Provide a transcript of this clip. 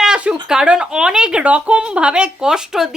আসুক, কারণ অনেক রকম ভাবে কষ্ট।